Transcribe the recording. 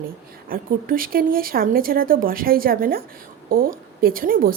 আর কুট্টুসকে নিয়ে সামনে ছাড়া তো বসাই যাবে না, ও পেছনে বসে।